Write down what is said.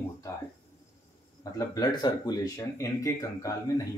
होता है, मतलब ब्लड सर्कुलेशन इनके कंकाल में नहीं।